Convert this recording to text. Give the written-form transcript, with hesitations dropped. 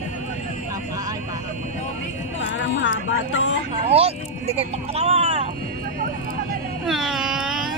Ay, parang mahaba to. Oh, hindi kayo pakatawa. Ah.